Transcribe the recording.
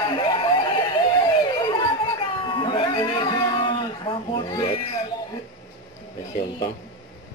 Congrats. Mission pang.